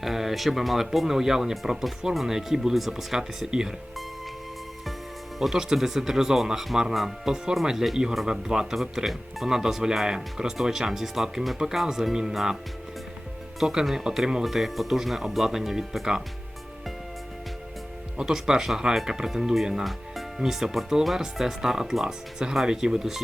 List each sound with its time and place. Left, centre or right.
0.0 s speech: centre
5.4 s speech: centre
13.6 s speech: centre
18.2 s speech: centre